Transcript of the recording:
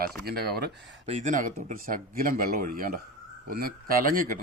പ്ലാസ്റ്റിക്കിന്റെ കവറ്. അപ്പോൾ ഇതിനകത്തോട്ടൊരു ശകലം വെള്ളം ഒഴിക്കുക കേട്ടോ, ഒന്ന് കലങ്ങി കിട്ടണം.